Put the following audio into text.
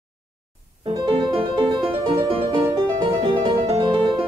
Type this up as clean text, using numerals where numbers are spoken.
(no speech)